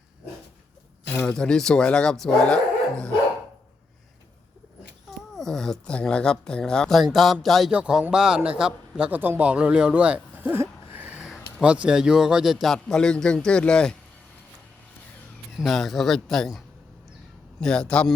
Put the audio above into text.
ตอนนี้สวยแล้วครับสวยแล้วนะ แต่งแล้วครับแต่งแล้วแต่งตามใจเจ้าของบ้านนะครับ แล้วก็ต้องบอกเร็วๆด้วย เพราะเสียยูเขาจะจัดมาลึงจึงจืดเลย นะเขาก็แต่ง เนี่ยทำ